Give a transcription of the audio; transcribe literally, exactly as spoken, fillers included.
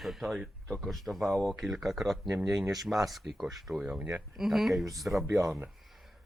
To, to, to kosztowało kilkakrotnie mniej niż maski kosztują, nie? Takie już zrobione.